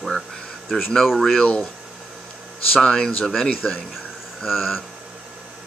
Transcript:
Where there's no real signs of anything.